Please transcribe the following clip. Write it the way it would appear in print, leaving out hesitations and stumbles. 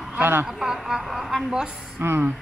Sana. Anbos.